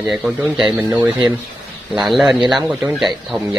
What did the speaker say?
Về cô chú anh chị mình nuôi thêm là lên dữ lắm cô chú anh chị. Thùng.